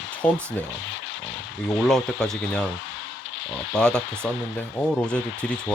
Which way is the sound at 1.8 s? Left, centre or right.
Centre.